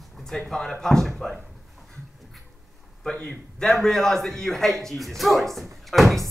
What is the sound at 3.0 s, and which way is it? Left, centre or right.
A man's voice, centre.